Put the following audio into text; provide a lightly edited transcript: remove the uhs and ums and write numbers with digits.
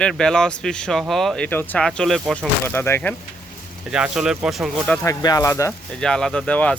Blouse piece সহ। এটা হচ্ছে আঁচলের প্রসঙ্গটা দেখেন, এই যে আঁচলের প্রসঙ্গটা থাকবে আলাদা, এই যে আলাদা দেওয়া।